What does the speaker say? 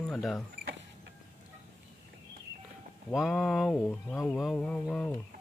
Ada. Wow, wow, wow, wow, wow.